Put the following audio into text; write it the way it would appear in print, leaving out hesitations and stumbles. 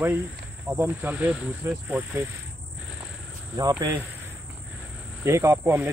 भाई अब हम चल रहे हैं दूसरे स्पॉट पे, जहाँ पे एक आपको हमने।